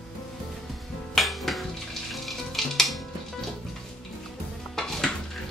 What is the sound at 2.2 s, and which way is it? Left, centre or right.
Music, centre.